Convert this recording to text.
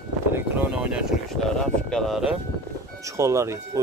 Elektron oyna tushirgichlari, обшивка lari, чехол lari.